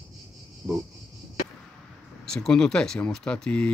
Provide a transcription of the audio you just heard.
Boh. Secondo te siamo stati